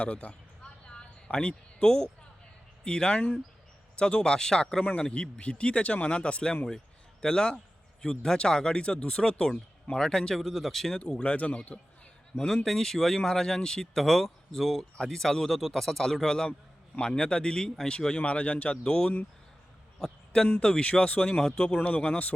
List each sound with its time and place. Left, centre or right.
0.0 s a sound: left
2.8 s speech: centre
10.4 s speech: centre
11.1 s speech: left
12.6 s speech: centre
14.9 s speech: centre
18.8 s speech: centre
20.0 s a sound: centre
20.5 s speech: centre
21.8 s speech: left